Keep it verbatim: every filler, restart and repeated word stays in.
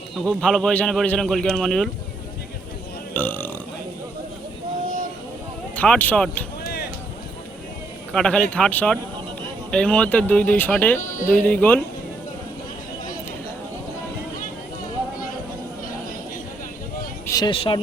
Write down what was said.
খুব ভালো পজিশনে পড়েছিলেন goalkeeper Monirul. Third shot, Katakhali third shot. এই মুহূর্তে দুই দুই শটে দুই দুই গোল। শেষ শট।